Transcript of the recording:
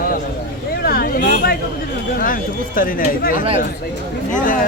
আমি তো বুঝতে পারি নাই।